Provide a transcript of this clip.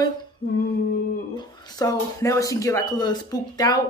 So that way she can get like a little spooked out.